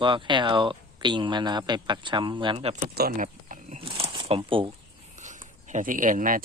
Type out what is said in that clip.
ก็แค่เอากิ่งมันนะไปปักชำเหมือนกับทุกต้นครับ ผมปลูก แถวที่อื่นน่า